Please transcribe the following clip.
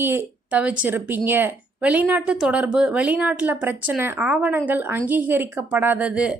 தவிச்சிருப்பீங்க. வெளிநாட்டு தொடர்பு, வெளிநாட்டில் பிரச்சனை, ஆவணங்கள் அங்கீகரிக்கப்படாதது.